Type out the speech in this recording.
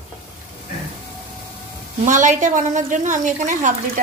মালাইটা বানানোর জন্য আমি এখানে হাফ লিটার।